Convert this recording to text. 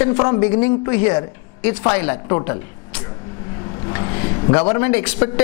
From beginning to here is 5 lakh total. Government expected.